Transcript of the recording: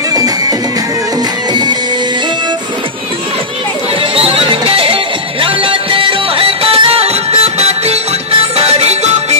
लाला तेरो है बड़ा उत्पाती।